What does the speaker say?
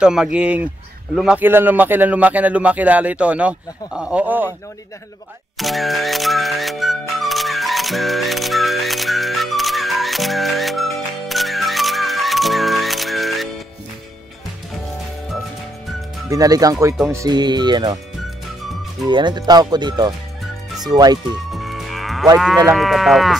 Ito maging lumaki lang, lumaki lang, lumaki na lumaki lalo ito, no? Oo. No need na lumaki. Binalikan ko itong si, ano, itatawag ko dito? Si Whitey. Whitey na lang itatawag ko.